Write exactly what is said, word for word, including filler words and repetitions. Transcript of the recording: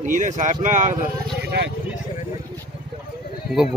నీలే సాపినా. ఇంకో.